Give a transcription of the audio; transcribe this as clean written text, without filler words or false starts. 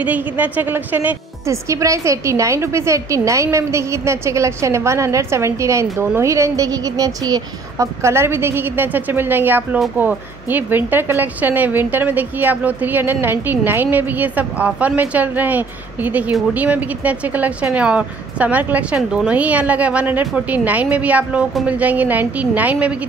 देखिए कितना अच्छा कलेक्शन है। इसकी प्राइस 89 रुपीज़ है। 89 में भी देखिए कितने अच्छे कलेक्शन है। 179 दोनों ही रेंज देखिए कितनी अच्छी है और कलर भी देखिए कितने अच्छे अच्छे मिल जाएंगे आप लोगों को। ये विंटर कलेक्शन है। विंटर में देखिए आप लोग 399 में भी ये सब ऑफर में चल रहे हैं। ये देखिए हुडी में भी कितने अच्छे कलेक्शन है और समर कलेक्शन दोनों ही यहाँ लगा है। 149 में भी आप लोगों को मिल जाएंगे। 99 में भी।